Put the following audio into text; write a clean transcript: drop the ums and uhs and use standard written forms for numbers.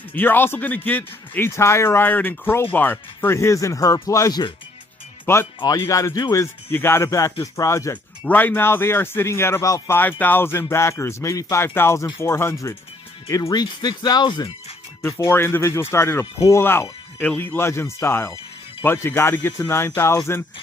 You're also going to get a tire iron and crowbar for his and her pleasure. But all you got to do is you got to back this project. Right now, they are sitting at about 5,000 backers, maybe 5,400. It reached 6,000 before individuals started to pull out Elite Legend style. But you got to get to 9,000.